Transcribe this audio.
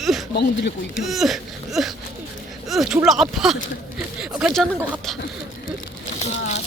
멍들고 이거. 졸라 아파. 아, 괜찮은 것 같아. 아.